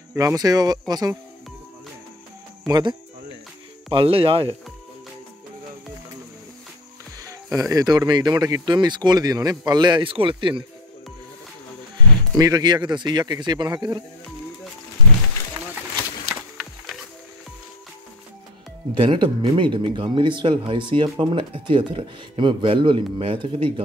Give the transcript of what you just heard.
ග්‍රාම සේවා වසම මොකද? පල්ල යාය. එතකොට මේ ඉඩමට කිට්ටුවෙන්ම ඉස්කෝලේ තියෙනවනේ. පල්ලෙහා ඉස්කෝලෙත් තියෙන්නේ. මීටර කීයක් විතර? 100ක් 150ක් විතර? දැනට මෙම ඉඩමේ ගම්මිරිස් වැල් 600ක් පමණ ඇති අතර එම වැල් වලින් මෑතකදී.